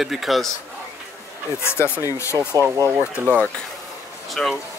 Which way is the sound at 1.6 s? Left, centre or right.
Left.